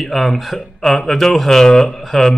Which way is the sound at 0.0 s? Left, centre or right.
Centre.